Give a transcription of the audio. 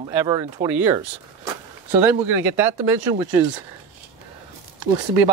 Ever in 20 years. So then we're going to get that dimension, which is looks to be about